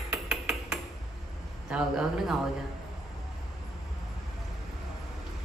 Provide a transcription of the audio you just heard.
Trời ơi, nó ngồi kìa.